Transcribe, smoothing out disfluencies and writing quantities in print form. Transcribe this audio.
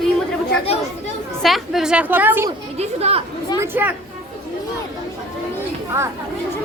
Йому треба чек. Все, ви вже, хлопці? Іди сюди, візьми чек. А.